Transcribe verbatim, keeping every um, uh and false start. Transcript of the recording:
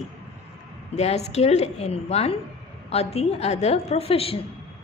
They are skilled in one or the other profession.